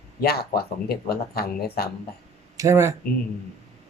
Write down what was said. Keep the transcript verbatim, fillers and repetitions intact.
ยากกว่าสมเด็จวัดระฆังด้วยซ้ำไป ใช่ไหม อืม